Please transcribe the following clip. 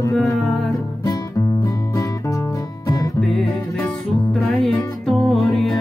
Parte de su trayectoria.